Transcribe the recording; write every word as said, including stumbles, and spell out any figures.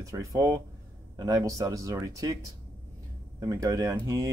Three, four. Enable status is already ticked. Then we go down here.